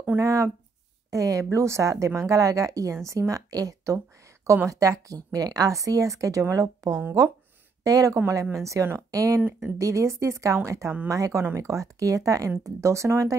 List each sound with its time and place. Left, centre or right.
0.2 s a woman's voice: right
8.5 s a woman's voice: right